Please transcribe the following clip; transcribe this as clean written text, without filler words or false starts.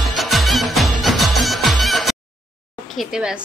খেতে ব্যস্ত।